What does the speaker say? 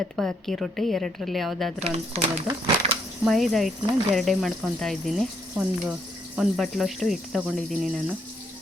ಅಥವಾ ಅಕ್ಕಿ ರೊಟ್ಟಿ ಎರಡರಲ್ಲಿ ಯಾವುದಾದ್ರೂ ಅಂದ್ಕೊಬೋದು. ಮೈದಾ ಹಿಟ್ಟನ್ನ ಜರಡೆ ಮಾಡ್ಕೊತಾ ಇದ್ದೀನಿ. ಒಂದು ಬಟ್ಲಷ್ಟು ಹಿಟ್ಟು ತೊಗೊಂಡಿದ್ದೀನಿ ನಾನು.